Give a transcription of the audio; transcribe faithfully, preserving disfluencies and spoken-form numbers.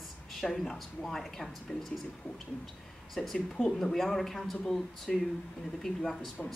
Shown us why accountability is important. So it's important that we are accountable to you know, the people who have responsibility.